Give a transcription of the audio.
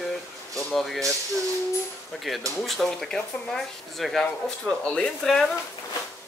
Tot morgen. Oké, de moes, dat wordt de krap vandaag. Dus dan gaan we oftewel alleen trainen.